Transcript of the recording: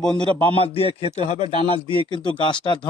বন্ধুরা বামার দিয়ে খেতে হবে, ডানার দিয়ে কিন্তু গাছটা।